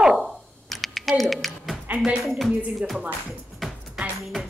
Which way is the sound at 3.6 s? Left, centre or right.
Centre.